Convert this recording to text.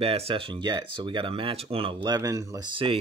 Bad session yet. So we got a match on 11. Let's see.